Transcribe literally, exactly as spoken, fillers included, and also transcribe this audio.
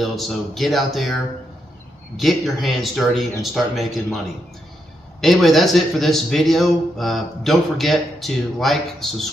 So get out there, get your hands dirty, and start making money. Anyway, that's it for this video. Uh, don't forget to like, subscribe.